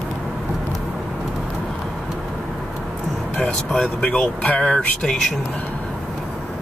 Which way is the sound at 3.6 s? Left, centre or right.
Centre.